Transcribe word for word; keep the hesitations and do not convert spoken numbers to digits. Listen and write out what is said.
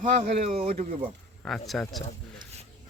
হ্যাঁ, খালি ওইটুকু বাপ। আচ্ছা আচ্ছা।